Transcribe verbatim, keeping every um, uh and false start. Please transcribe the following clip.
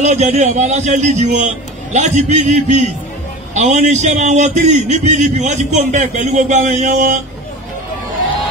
Ọlọ́jẹ̀dẹ̀, ọba aláṣẹ lídìí wọn láti P D P. Àwọn ní iṣẹ́ máa ń wọ three ní P D P, wọ́n ti kó ń bẹ̀ pẹ̀lú gbogbo àwọn èèyàn wọn.